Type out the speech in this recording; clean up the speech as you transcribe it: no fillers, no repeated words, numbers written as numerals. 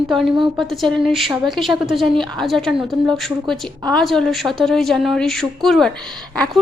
তনিমা উপাধ্যায় চ্যানেলের সবাইকে স্বাগত জানিয়ে আজ একটা নতুন ব্লগ শুরু করছি। আজ হলো 17ই জানুয়ারি শুক্রবার। এখন।